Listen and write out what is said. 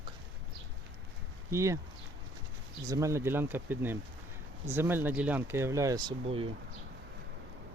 І земельна ділянка під ним. Земельна ділянка являє собою.